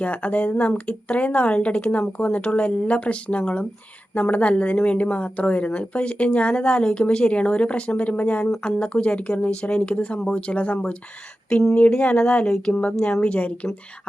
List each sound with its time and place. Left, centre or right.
0.0 s speech: left
8.4 s speech: centre
13.2 s speech: left